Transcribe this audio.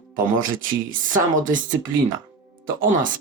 Pomoże ci samodyscyplina. To ona